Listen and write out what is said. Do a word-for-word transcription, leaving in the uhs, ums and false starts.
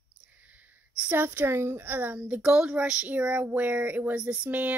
Stuff during um, the Gold Rush era, where it was this man.